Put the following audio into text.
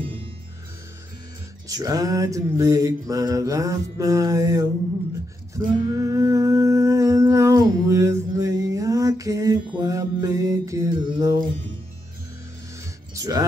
Tried to make my life my own. Fly along with me, I can't quite make it alone. Try.